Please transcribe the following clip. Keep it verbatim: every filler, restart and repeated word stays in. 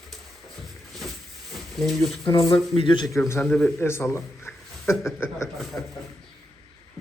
Benim YouTube kanalında video çekiyorum. Sen de bir el salla.